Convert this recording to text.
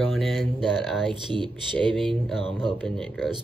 Growing in that I keep shaving, hoping it grows.